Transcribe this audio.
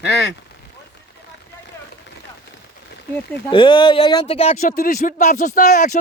হ্যাঁ। এই এখান থেকে 130 ফিট মাপছস না? 100।